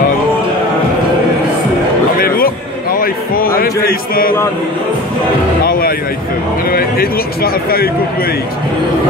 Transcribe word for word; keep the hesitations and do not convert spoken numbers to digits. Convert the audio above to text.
I mean, look, Ale Forlan, he's the Ale Nathan. Anyway, it looks like a very good read.